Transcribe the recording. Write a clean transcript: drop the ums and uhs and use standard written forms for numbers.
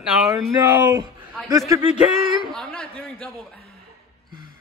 Oh no! This could be game! I'm not doing double.